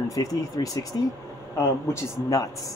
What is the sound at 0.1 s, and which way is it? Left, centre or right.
Speech, left.